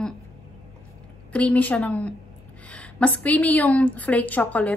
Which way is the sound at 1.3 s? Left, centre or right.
Centre.